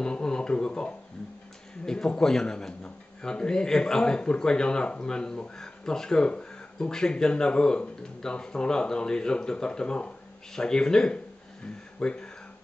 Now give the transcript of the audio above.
On n'en trouve pas. Et pourquoi il y en a maintenant? Ah, pourquoi il y en a maintenant? Parce que où c'est qu'il y en avait dans ce temps-là, dans les autres départements, ça y est venu. Oui.